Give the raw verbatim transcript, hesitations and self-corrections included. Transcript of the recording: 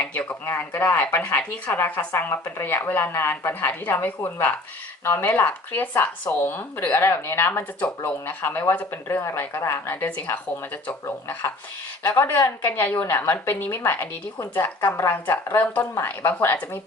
เกี่ยวกับงานก็ได้ ปัญหาที่คาราคาซังมาเป็นระยะเวลานาน ปัญหาที่ทำให้คุณแบบนอนไม่หลับเครียดสะสม หรืออะไรแบบนี้นะ มันจะจบลงนะคะ ไม่ว่าจะเป็นเรื่องอะไรก็ตามนะ เดือนสิงหาคมมันจะจบลงนะคะ แล้วก็เดือนกันยายนเนี่ยมันเป็นนิมิตหมายอันดีที่คุณจะกำลังจะเริ่มต้นใหม่ บางคนอาจจะมี